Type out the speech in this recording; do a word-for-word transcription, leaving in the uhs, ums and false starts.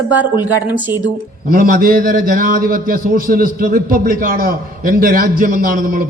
ജബ്ബാർ ഉദ്ഘാടനം ചെയ്തു. നമ്മൾ മതേതര ജനാധിപത്യ സോഷ്യലിസ്റ്റ് റിപ്പബ്ലിക്കാണ് എന്റെ രാജ്യമെന്നാണ് നമ്മൾ.